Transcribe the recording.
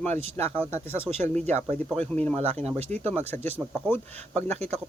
Mga legit na account natin sa social media. Pwede po kayo humingi ng mga lucky numbers dito, mag-suggest, magpa-code. Pag nakita ko